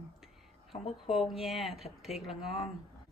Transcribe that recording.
Không có khô nha, thịt thiệt là ngon.